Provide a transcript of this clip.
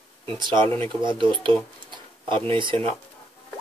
Install होने के बाद दोस्तों आपने इसे ना।